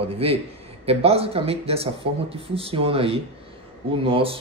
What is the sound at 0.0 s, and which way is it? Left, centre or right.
Speech, centre.